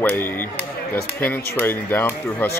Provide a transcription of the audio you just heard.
Wave that's penetrating down through her.